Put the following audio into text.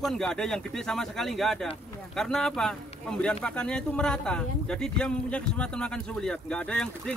Kan nggak ada yang gede sama sekali, nggak ada. Karena apa? Pemberian pakannya itu merata. Jadi dia mempunyai kesempatan makan lihat, nggak ada yang gede.